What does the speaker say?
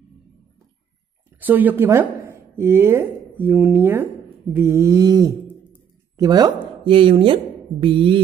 सो यो के भयो? A union be. के भयो? A union B.